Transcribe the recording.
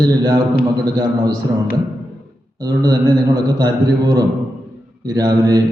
എല്ലാവർക്കും പങ്കെടുക്കാനുള്ള അവസരമുണ്ട്. അതുകൊണ്ട് തന്നെ നിങ്ങളൊക്കെ താല്പര്യപൂർവ്വം ഈ രാവിലെ.